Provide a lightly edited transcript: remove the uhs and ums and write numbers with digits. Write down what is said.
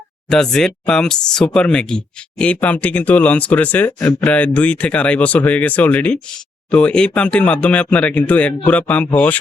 The jet pump super Maggi. এই পাম্পটি কিন্তু launch করেছে প্রায় 2 থেকে 2.5 বছর হয়ে গেছে অলরেডি। তো এই পাম্পটির মাধ্যমে আপনারা কিন্তু এক গোড়া পাম্প হওয়া।